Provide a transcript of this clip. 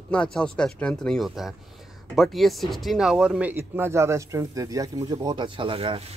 उतना अच्छा उसका स्ट्रेंथ नहीं होता है, बट ये 16 आवर में इतना ज़्यादा स्ट्रेंथ दे दिया कि मुझे बहुत अच्छा लगा है।